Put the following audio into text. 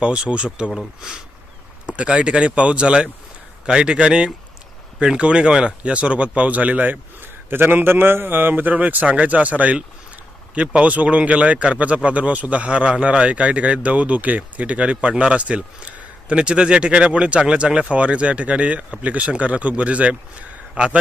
पाऊस होऊ शकतो म्हणून. तर काही ठिकाणी पाऊस झाला आहे, काही ठिकाणी पेंडकवणी का होईना या स्वरूपात पाऊस झालेला आहे. त्याच्यानंतरनं मित्रांनो एक सांगायचं असं राहील की पाऊस उघडून गेला आहे, करप्याचा प्रादुर्भावसुद्धा हा राहणार आहे. काही ठिकाणी दव धुके हे ठिकाणी पडणार असतील तर निश्चितच या ठिकाणी आपण चांगल्या चांगल्या फवारणीचं या ठिकाणी ॲप्लिकेशन करणं खूप गरजेचं आहे. आता.